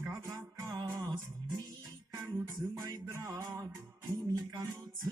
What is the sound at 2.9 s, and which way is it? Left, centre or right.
Music, right.